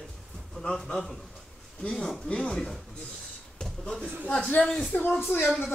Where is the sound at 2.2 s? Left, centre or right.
Centre.